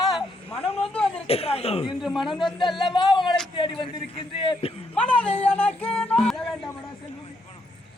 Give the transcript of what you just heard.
மனம் நொந்து வந்திருக்கின்றாய். இன்று மனம் வந்து அல்லவா உங்களை தேடி வந்திருக்கின்றேன். மனது எனக்கு வேண்டாமடா செல்வமே.